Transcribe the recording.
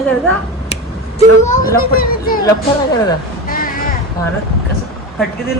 करायचा? लफडा नाही करायचा. अरे कसं फटके दिले.